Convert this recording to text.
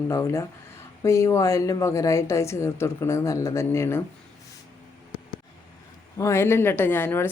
ഉണ്ടാവില്ല. അപ്പോൾ ഈ ഓയിലിന് പകരമായിട്ട് അത് ചേർത്ത് കൊടുക്കുന്നത് നല്ലത് തന്നെയാണ്. ഓയിലല്ല കേട്ടോ ഞാനിവിടെ.